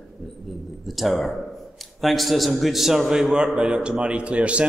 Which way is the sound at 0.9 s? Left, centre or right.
Centre.